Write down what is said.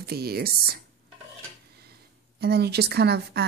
These. And then you just kind of